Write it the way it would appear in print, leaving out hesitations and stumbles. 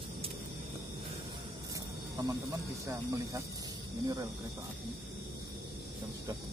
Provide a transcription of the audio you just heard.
Teman-teman bisa melihat ini rel kereta api yang sudah.